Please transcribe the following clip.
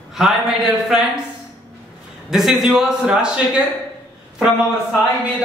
Hi my dear friends, this is yours Rajshekhar from our Sai Medha.